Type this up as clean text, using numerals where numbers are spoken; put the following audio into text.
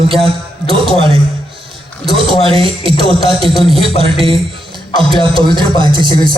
तालुक्यात जोतवाडे इथं होता. तिथून ही पार्टी आपल्या पवित्र पायाची सेवेसाठी.